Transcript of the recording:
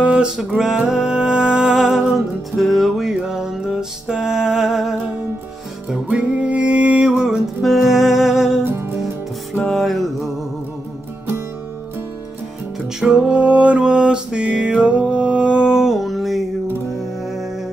Us aground until we understand that we weren't meant to fly alone. To join was the only way.